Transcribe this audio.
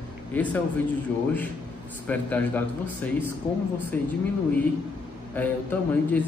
Esse é o vídeo de hoje. Espero ter ajudado vocês como você diminuir o tamanho de